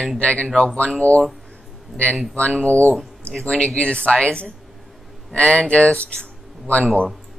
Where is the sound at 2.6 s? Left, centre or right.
Left.